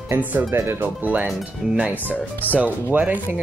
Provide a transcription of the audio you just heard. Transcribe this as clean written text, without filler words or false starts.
And so that it'll blend nicer. So what I think